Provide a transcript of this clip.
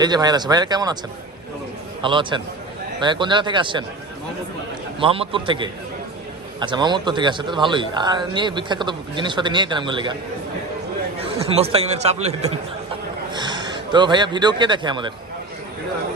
এই যে ভাইয়েরা আছে, ভাইরা কেমন আছেন? ভালো আছেন? ভাইয়া কোন জায়গা থেকে আসছেন? মোহাম্মদপুর থেকে। আচ্ছা, মোহাম্মদপুর থেকে আসছে তো ভালোই। আর নিয়ে বিখ্যাত জিনিসপাতি নিয়ে যেতেন আমার লেগা, মোস্তাকিমের চাপ লেগে। তো ভাইয়া ভিডিও কে দেখে আমাদের?